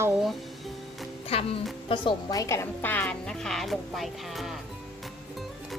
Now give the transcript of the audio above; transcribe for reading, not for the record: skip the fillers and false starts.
เรา ทำผสมไว้กับน้ำตาลนะคะ ลงไปค่ะ